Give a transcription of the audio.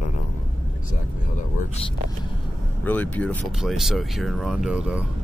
Don't know exactly how that works. Really beautiful place out here in Rondeau, though.